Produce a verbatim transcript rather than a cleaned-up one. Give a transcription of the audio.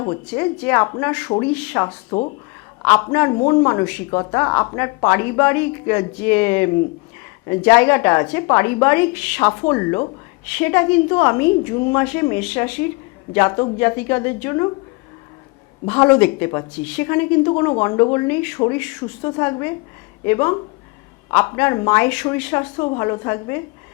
হচ্ছে যে আপনার শরীর স্বাস্থ্য, আপনার মন মানসিকতা, আপনার পারিবারিক যে জায়গাটা আছে, পারিবারিক সাফল্য, সেটা কিন্তু আমি জুন মাসে মেষ রাশির জাতক জাতিকাদের জন্য ভালো দেখতে পাচ্ছি। সেখানে কিন্তু কোনো গণ্ডগোল নেই, শরীর সুস্থ থাকবে এবং আপনার মায়ের শরীর স্বাস্থ্যও ভালো থাকবে।